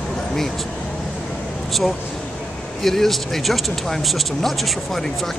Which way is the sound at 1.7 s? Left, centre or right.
Centre.